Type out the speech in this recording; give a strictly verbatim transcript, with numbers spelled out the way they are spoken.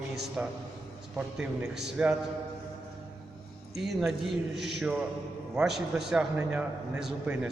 Міста, спортивних свят. І надіюсь, що ваші досягнення не зупиняться.